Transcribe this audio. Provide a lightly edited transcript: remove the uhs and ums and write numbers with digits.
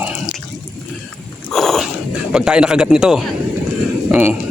Pag tayo nakagat nito.